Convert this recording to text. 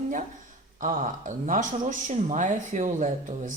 А наш розчин має фіолетове.